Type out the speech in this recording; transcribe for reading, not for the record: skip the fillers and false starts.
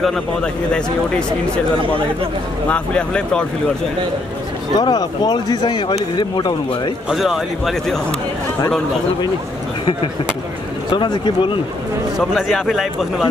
गर्न पाउँदाखेरि, दाइसँग एउटै स्क्रिन सेयर गर्न पाउँदाखेरि त म आफूले आफूलाई प्राउड फिल गर्छु। तर पलजी चाहिँ अहिले धेरै मोटाउनु भयो है। हजुर, अहिले त्यो मोटाउनु भएको छ। सपना चाहिँ के बोल्नु न? सपना चाहिँ आफै लाइभ बस्नु भएको।